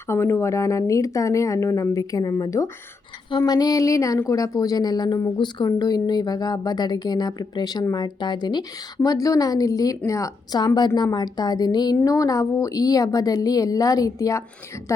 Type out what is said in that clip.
ಅವನು ವರನ ನೀಡ್ತಾನೆ ಅನ್ನೋ ನಂಬಿಕೆ ನಮ್ಮದು. ಮನೆಯಲ್ಲಿ ನಾನು ಕೂಡ ಪೂಜೆನೆಲ್ಲನೂ ಮುಗಿಸ್ಕೊಂಡು ಇನ್ನು ಇವಾಗ ಹಬ್ಬದ ಅಡುಗೆನ ಪ್ರಿಪ್ರೇಷನ್ ಮಾಡ್ತಾ ಇದ್ದೀನಿ. ಮೊದಲು ನಾನಿಲ್ಲಿ ಸಾಂಬಾರನ್ನ ಮಾಡ್ತಾ ಇದ್ದೀನಿ. ಇನ್ನು ನಾವು ಈ ಹಬ್ಬದಲ್ಲಿ ಎಲ್ಲ ರೀತಿಯ.